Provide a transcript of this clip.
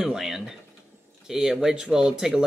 Inland, okay, which we'll take a look.